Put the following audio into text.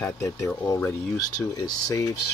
That they're already used to. It saves